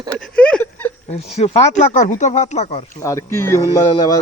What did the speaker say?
ফাতলা কর, হুতা ফাতলা কর। আর কি মানে না।